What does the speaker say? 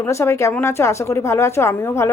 তোমরা সবাই কেমন আছো? আশা করি ভালো আছো, আমিও ভালো।